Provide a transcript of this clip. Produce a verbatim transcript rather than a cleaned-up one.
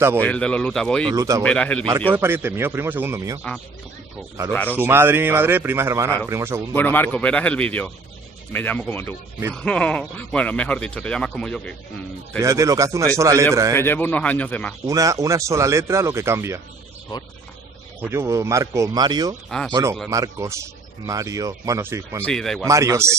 Boy. El de los Lutaboy. Los Lutaboy. Verás el vídeo. Marcos es pariente mío, primo segundo mío. Ah, claro, claro, su sí, claro, madre y mi madre, primas hermanas, claro. primo segundo. Bueno, Marcos, verás el vídeo. Me llamo como tú. Mi... Bueno, mejor dicho, te llamas como yo que... Mm, te llevo, Fíjate lo que hace una sola te, te llevo, letra, ¿eh? Te llevo unos años de más. Una, una sola letra lo que cambia. ¿Por? Yo, Marcos, Mario. bueno, Ah, sí, claro. Marcos, Mario. Bueno, sí, bueno. Sí, da igual. Marios.